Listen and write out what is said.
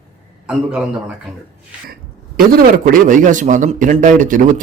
அன்பு கலந்த வணக்கங்கள். எதிர்வரக்கூடிய வைகாசி மாதம் 2020.